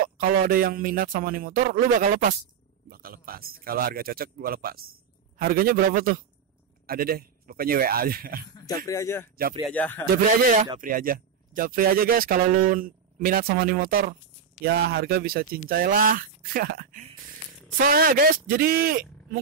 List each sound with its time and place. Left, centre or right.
0.3 s speech: right
8.5 s speech: centre
10.3 s speech: right